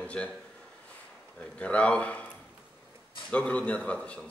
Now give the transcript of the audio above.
Będzie grał do grudnia 2000.